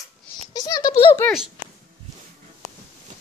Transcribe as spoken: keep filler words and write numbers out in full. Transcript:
It's not the bloopers.